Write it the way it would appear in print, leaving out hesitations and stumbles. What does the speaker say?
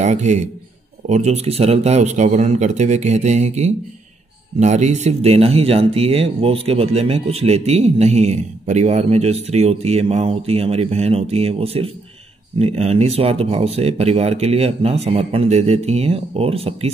त्याग है और जो उसकी सरलता है उसका वर्णन करते हुए कहते हैं कि नारी सिर्फ देना ही जानती है, वो उसके बदले में कुछ लेती नहीं है। परिवार में जो स्त्री होती है, माँ होती है, हमारी बहन होती है, वो सिर्फ निस्वार्थ भाव से परिवार के लिए अपना समर्पण दे देती हैं और सबकी।